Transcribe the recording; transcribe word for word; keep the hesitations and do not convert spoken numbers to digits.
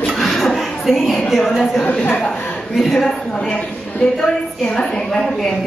せんえんで同じオペラが見れますので、で当日券はせんごひゃくえん。